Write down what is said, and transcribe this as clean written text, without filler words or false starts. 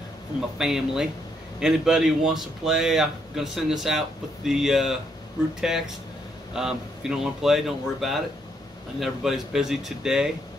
For my family. Anybody who wants to play, I'm going to send this out with the group text. If you don't want to play, don't worry about it. I know everybody's busy today.